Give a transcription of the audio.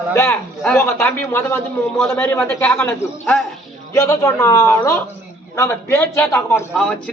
உங்க தம்பி முத வந்து முத மாதிரி வந்து கேட்கலது. எதை சொன்னாலும் நம்ம பேச்சே கேட்க மாட்டோம். அவன்.